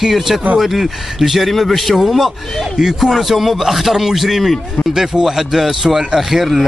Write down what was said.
كيرتكبوا هذه الجريمة باش هما يكونوا هما باخطر مجرمين. نضيفوا واحد السؤال اخير.